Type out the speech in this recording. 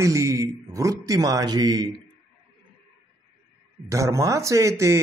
वृत्ती माझी, धर्माचे ते.